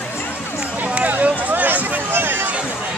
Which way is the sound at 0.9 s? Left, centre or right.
Right.